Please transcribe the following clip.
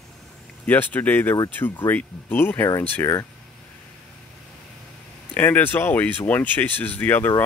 Yesterday there were two great blue herons here. And as always, one chases the other